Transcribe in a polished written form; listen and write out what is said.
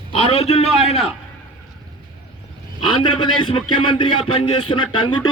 ఆ రోజుల్లో ఆయన ఆంధ్రప్రదేశ్ ముఖ్యమంత్రిగా పనిచేస్తున్న టంగుటూరి.